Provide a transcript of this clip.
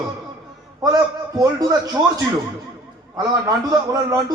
বলে পল্টুদা চোর ছিল। আলা নান্টুদা, বলে নান্টু।